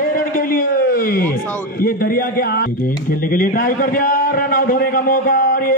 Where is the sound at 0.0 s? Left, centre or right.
Left.